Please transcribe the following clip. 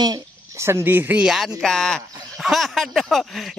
Sendirian kah? Aduh.